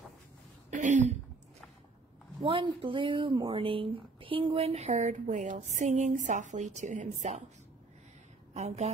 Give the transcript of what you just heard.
One blue morning, Penguin heard Whale singing softly to himself. I've got